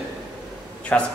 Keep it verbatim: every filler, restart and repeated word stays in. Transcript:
Trust.